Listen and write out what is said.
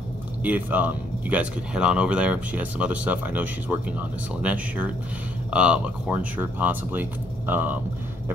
If you guys could head on over there, she has some other stuff. I know she's working on a Slaanesh shirt, a Khorne shirt possibly.